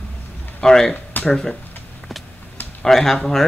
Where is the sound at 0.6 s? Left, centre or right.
Centre.